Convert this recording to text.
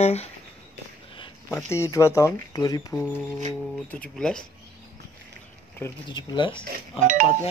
Mati 2 tahun, 2017. 2017. Platnya.